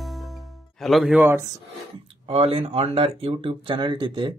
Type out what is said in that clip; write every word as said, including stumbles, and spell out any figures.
Hello viewers, all in wonder YouTube চ্যানেলটিতে।